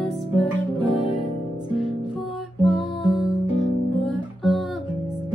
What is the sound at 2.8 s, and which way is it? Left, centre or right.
Music, centre.